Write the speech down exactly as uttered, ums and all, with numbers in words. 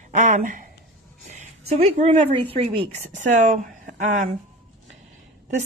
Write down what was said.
Um, so we groom every three weeks. So, um, this